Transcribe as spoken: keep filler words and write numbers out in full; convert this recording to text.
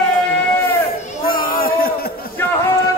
और आओ जहां।